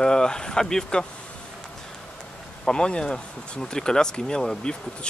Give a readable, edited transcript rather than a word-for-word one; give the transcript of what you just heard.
Обивка. Паннония внутри коляски имела обивку. Тут.